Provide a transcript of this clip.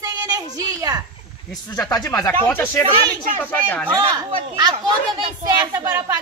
Sem energia. Isso já tá demais. A conta chega bonitinho pra pagar, né? Ó, a conta vem certa para pagar.